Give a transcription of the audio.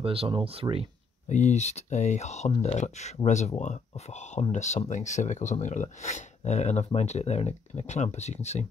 On all three. I used a Honda clutch reservoir off a Honda something Civic or something like that, and I've mounted it there in a clamp, as you can see.